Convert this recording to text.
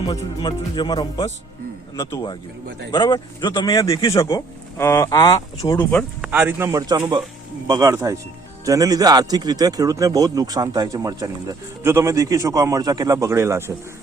મરચું જેમાં રંપસ નતું વાગ્યું, બરાબર? જો તમે અહીંયા દેખી શકો, આ છોડ ઉપર આ રીતના મરચાનો બગાડ થાય છે, જેને લીધે આર્થિક રીતે ખેડૂતને બહુ જ નુકસાન થાય છે મરચાની અંદર. જો તમે દેખી શકો, આ મરચા કેટલા બગડેલા છે.